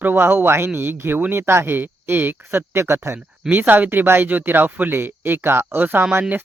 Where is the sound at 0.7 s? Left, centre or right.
Right.